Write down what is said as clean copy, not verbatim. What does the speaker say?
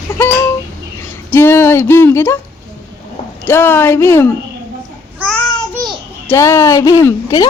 જય ભીમ કીધો, જય ભીમ, જય ભીમ કીધો.